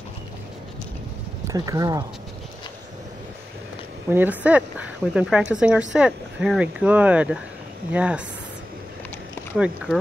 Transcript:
Good girl. We need a sit. We've been practicing our sit. Very good. Yes. Good girl.